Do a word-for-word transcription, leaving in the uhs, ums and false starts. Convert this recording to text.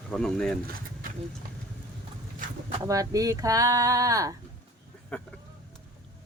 ของน้องแนน สวัสดีค่ะ